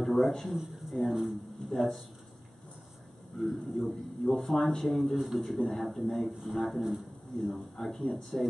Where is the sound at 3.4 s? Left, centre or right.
Centre.